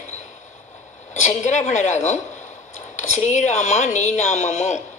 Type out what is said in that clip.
Shankarabharana Ragam Srirama నీనామము.